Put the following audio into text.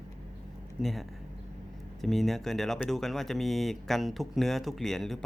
เนี่ยฮะ จะมีเนื้อเกินเดี๋ยวเราไปดูกันว่าจะมีกันทุกเนื้อทุกเหรียญหรือเปล่า